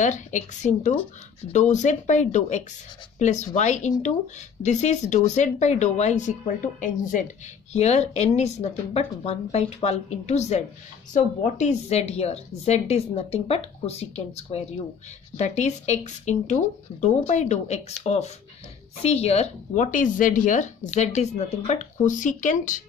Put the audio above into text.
X into dou z by dou x plus y into, this is dou z by dou y is equal to nz. Here n is nothing but 1 by 12 into z. So what is z here? Z is nothing but cosecant square u. That is x into dou by dou x of, see here, what is z here? Z is nothing but cosecant.